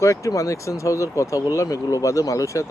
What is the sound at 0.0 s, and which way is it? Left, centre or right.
Speech, left.